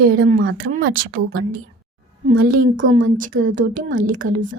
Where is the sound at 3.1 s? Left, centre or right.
Right.